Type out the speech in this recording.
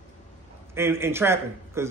And trapping, because